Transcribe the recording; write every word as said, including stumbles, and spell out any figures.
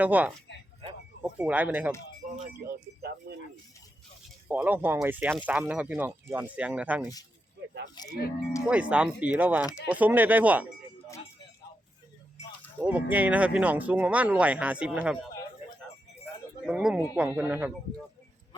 แล้วพ่อ บ่ปูหลายปานใดครับ พอเราห้องไว้แสนสามนะครับพี่น้องย้อนเสียงนะทางนี้ โอ้ยสามปีแล้วว่ะผสมได้ไปพ่อ โอ้บักใหญ่นะครับ พี่น้องสูงประมาณร้อยห้าสิบนะครับ เบิ่งมุมหมูกว้างเพิ่นนะครับ